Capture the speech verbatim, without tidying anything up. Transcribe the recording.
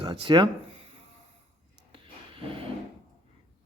Каналізація.